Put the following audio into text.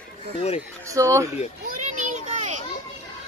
So.